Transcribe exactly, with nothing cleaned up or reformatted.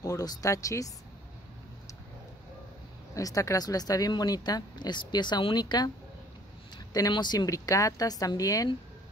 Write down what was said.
Orostachys. Esta crásula está bien bonita, es pieza única. Tenemos imbricatas también.